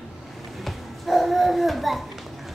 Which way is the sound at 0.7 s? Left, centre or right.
Centre.